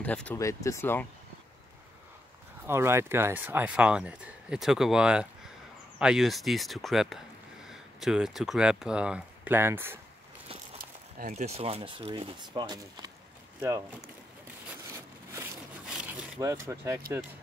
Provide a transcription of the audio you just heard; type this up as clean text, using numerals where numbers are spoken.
Have to wait this long. Alright guys, I found it. It took a while. I used these to grab plants, and this one is really spiny. So it's well protected.